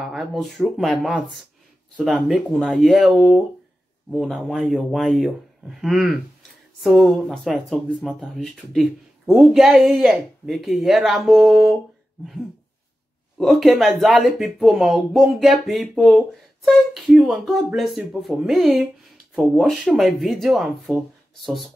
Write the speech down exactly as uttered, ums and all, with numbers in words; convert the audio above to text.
I must shook my mouth so that make una hear oh, una one year, one year. Mm-hmm. So that's why I talk this matter reach today. Who get here? Make it hear am oh. Okay, my darling people, my ogbonge people, thank you and God bless you people for me, for watching my video and for subscribing.